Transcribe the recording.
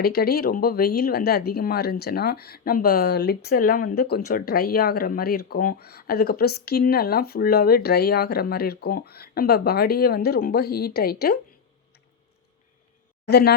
அடிக்கடி ரொம்ப வெயில் வந்து அதிகமாக இருந்துச்சுன்னா நம்ம லிப்ஸ் எல்லாம் வந்து கொஞ்சம் ட்ரை ஆகிற மாதிரி இருக்கும். அதுக்கப்புறம் ஸ்கின் எல்லாம் ஃபுல்லாகவே ட்ரை ஆகிற மாதிரி இருக்கும். நம்ம பாடியே வந்து ரொம்ப ஹீட் ஆகிட்டு அதனால்.